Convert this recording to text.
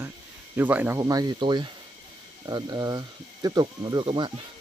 Như vậy là hôm nay thì tôi tiếp tục đưa các bạn.